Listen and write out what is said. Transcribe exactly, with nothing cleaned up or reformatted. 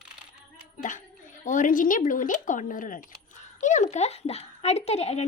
ഇതാ ഓറഞ്ചിന്റെ ബ്ലൂവിന്റെ കോർണറുകൾ. ഇനി നമുക്ക് ഇതാ അടുത്ത ര-.